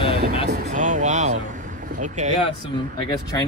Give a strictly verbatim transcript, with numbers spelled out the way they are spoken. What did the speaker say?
The master. Oh, wow. So, Okay. Yeah, some, I guess, Chinese.